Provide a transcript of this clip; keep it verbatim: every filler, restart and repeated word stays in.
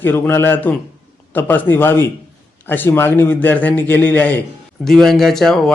रुग्णालयातून तपासणी व्हावी, अशी मागणी विद्यार्थ्यांनी केलेली आहे. दिव्यांगाच्या.